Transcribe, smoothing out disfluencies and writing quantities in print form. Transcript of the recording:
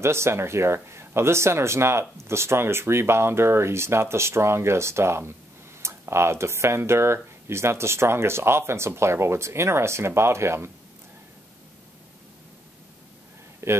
This center here. Now this center is not the strongest rebounder. He's not the strongest defender. He's not the strongest offensive player. But what's interesting about him is